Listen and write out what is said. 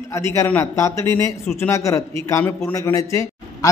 अधिकाऱ्यांना तातडीने सूचना करत ही कामे पूर्ण करण्याचे.